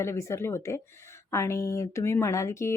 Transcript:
विसरले होते. आणि तुम्ही म्हणाल की.